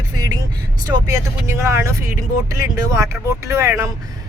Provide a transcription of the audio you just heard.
Feeding stop ചെയ്യാത്ത കുഞ്ഞുങ്ങളാണ്, feeding ബോട്ടിലുണ്ട്, water bottle വേണം.